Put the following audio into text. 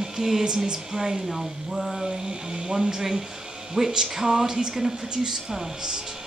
Gears in his brain are whirring and wondering which card he's going to produce first.